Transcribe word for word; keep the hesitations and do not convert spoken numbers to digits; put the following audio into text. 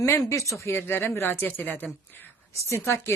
Mən bir çox yerlərə müraciət elədim. İstintaq.